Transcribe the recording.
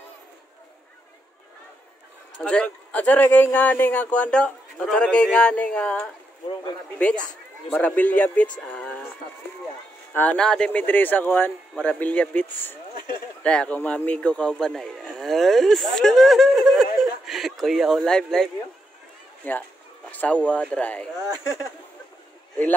Ansara kay ngani nga kuan do? Ansara kay ngani nga beach? Maravilla Beach. Naa de mi diri sa kuan, Maravilla Beach. Dai ako mamigo ka ba na. Yes. Kuya, oh, live live. Ya, asawa dry.